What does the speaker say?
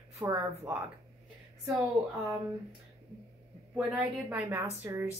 for our vlog. So when I did my master's